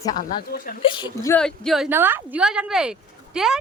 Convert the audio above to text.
জোশ জোশ না মা, জোশ আনবে।